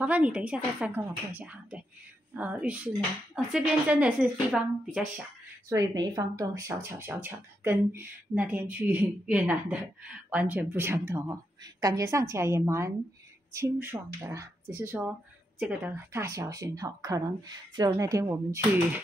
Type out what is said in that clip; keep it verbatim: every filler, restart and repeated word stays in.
麻烦你等一下再翻跟我看一下哈。对，呃，浴室呢，哦，这边真的是地方比较小，所以每一方都小巧小巧的，跟那天去越南的完全不相同哦。感觉上起来也蛮清爽的啦，只是说这个的大小型哈，可能只有那天我们去。